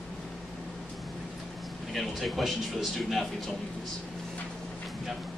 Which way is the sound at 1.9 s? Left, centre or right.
Centre.